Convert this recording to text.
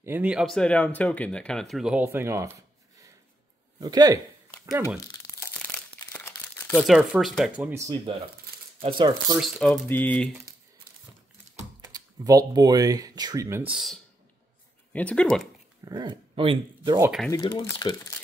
And the upside down token that kind of threw the whole thing off. Okay, Gremlin. So that's our first pack. Let me sleeve that up. That's our first of the Vaultboy treatments. And it's a good one. All right. I mean, they're all kind of good ones, but